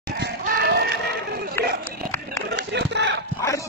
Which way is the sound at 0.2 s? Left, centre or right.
Right.